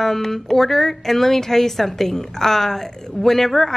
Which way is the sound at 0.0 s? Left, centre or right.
Centre.